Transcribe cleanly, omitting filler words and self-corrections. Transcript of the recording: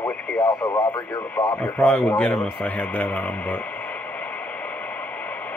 Whiskey Alpha Robert, you're Bob. I probably would get them if I had that on, but.